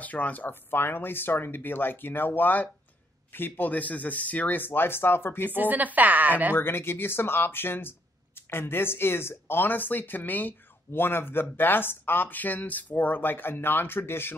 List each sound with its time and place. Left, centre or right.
0.0 s speech: left
5.5 s a woman's voice: right
6.5 s speech: left